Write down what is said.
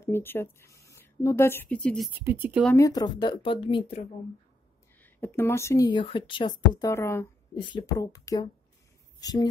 Отмечать. Ну, дача в 55 километров, да, под Дмитровом. Это на машине ехать час-полтора, если пробки. В общем, не